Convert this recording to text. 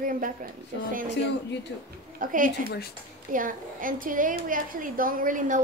Background. Just saying again. Two YouTube. Okay. YouTubers. Yeah, and today we actually don't really know.